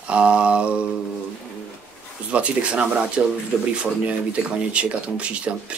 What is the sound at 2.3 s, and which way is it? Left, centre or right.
Speech, right.